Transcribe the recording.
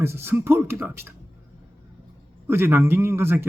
선포를 기도합시다. 어제 남경진 권사님께.